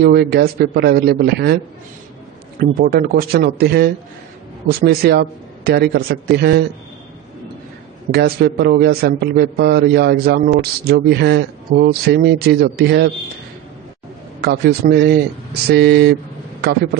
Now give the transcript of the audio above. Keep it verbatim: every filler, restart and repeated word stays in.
हुए gas paper available हैं, important question होते हैं, उसमें से आप तैयारी कर सकते हैं। गैस पेपर हो गया, सैम्पल पेपर या एग्ज़ाम नोट्स जो भी हैं वो सेम ही चीज़ होती है। काफ़ी उसमें से काफ़ी।